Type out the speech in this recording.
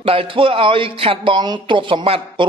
ដែលធ្វើឲ្យខាតបង់ទ្រព្យសម្បត្តិ។